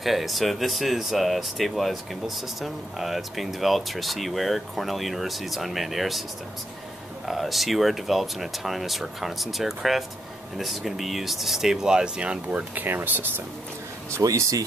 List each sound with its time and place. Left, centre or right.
0.0 s speech: centre
7.2 s speech: centre; by 13.3 s right
14.1 s speech: right